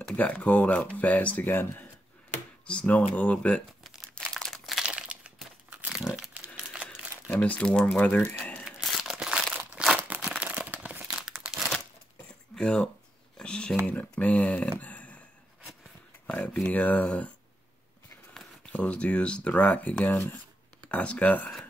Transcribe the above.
It got cold out fast again. Snowing a little bit. I missed the warm weather. There we go. Shane McMahon. Maivia. Those dudes. The Rock again. Asuka.